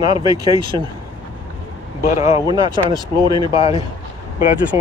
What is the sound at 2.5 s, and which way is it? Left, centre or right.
Speech, centre.